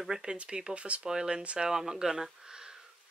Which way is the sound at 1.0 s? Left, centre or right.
Right.